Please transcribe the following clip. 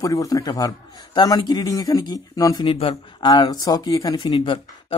পরিবর্তন একটা ভার্ব। তার মানে কি রিডিং এখানে কি নন ফিনিট ভার্ব, আর স কি এখানে ফিনিট ভার্ব। তার